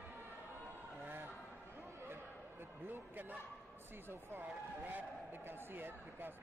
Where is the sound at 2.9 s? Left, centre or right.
Right.